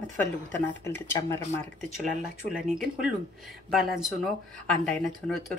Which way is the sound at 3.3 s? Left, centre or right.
Centre.